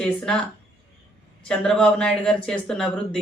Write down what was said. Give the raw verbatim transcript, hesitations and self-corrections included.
చేసిన చంద్రబాబు నాయుడు గారు చేస్తున్న అభివృద్ధి.